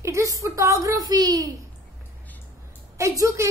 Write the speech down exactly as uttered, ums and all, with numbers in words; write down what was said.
It is photography. Education.